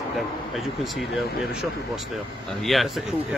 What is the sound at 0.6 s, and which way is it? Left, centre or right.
Speech, centre.